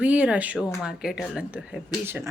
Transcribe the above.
Rush ಮಾರ್ಕೆಟಲ್ಲಂತೂ, heavy ಜನ.